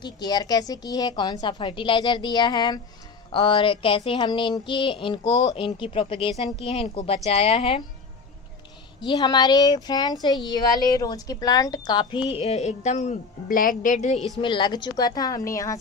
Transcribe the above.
की केयर कैसे की है, कौन सा फर्टिलाइज़र दिया है और कैसे हमने इनकी प्रोपेगेशन की है, इनको बचाया है। ये हमारे फ्रेंड्स ये वाले रोज़ के प्लांट काफ़ी एकदम ब्लैक डेड इसमें लग चुका था। हमने यहाँ।